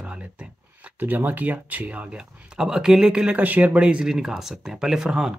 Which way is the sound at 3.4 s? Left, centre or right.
Right.